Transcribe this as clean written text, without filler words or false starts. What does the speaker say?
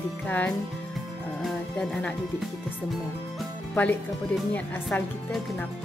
Pendidikan dan anak didik kita semua. Balik kepada niat asal kita, kenapa.